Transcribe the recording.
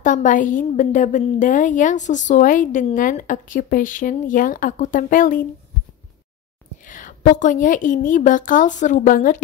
Tambahin benda-benda yang sesuai dengan occupation yang aku tempelin. Pokoknya ini bakal seru banget.